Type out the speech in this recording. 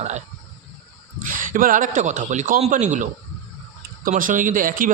দাঁড়ায়। এবার আরেকটা কথা বলি, কোম্পানিগুলো তোমার সঙ্গে কিন্তু একই।